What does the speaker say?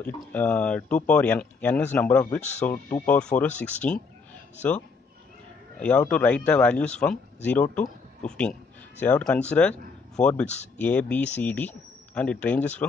2 power n, n is number of bits, so 2 power 4 is 16. So you have to write the values from 0 to 15. So you have to consider 4 bits A, B, C, D, and it ranges from